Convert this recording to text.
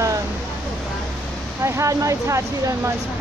I had my tattoo done months.